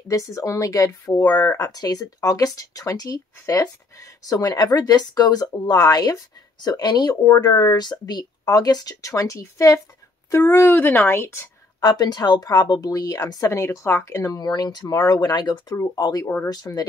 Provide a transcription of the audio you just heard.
This is only good for, today's August 25th. So whenever this goes live, so any orders the August 25th through the night up until probably 7, 8 o'clock in the morning tomorrow when I go through all the orders from the